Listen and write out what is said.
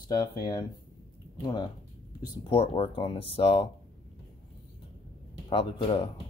Stuff in. I'm gonna do some port work on this saw. Probably put a